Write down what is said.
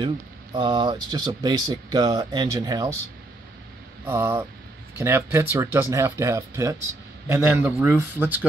It's just a basic engine house. Can have pits or it doesn't have to have pits. And then the roof, let's go.